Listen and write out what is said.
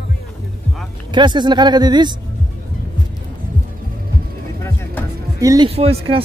Kraskasini qanaqa dedingiz? 50% kraska.